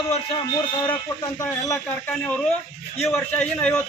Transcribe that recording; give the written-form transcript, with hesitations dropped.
ವರ್ಷ 3,000 ಕೊಟ್ಟಂತ ಎಲ್ಲ ಕಾರ್ಖಾನೆಯವರು ಈ ವರ್ಷ ಏನು 50.